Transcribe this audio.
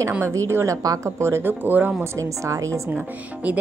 நம்ம வீடியோவில் பார்க்க போகிறது கோரா முஸ்லீம் சாரீஸ்ங்க. இது.